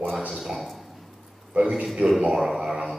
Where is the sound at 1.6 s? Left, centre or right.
Right.